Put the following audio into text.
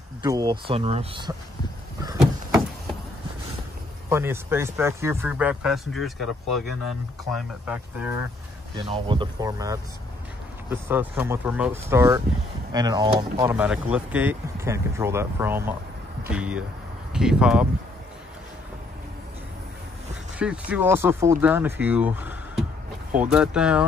Dual sunroofs. Plenty of space back here for your back passengers. Got a plug-in and climate back there. Again, all weather floor mats. This does come with remote start and an all automatic lift gate. Can control that from the key fob. Seats do also fold down if you fold that down.